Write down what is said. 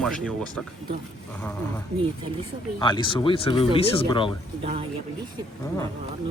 Домашній у вас, так? Да. Ага. Ні, це лісовий. А, лісовий, це ви в лісі збирали? Да, я в лісі. А. Ну,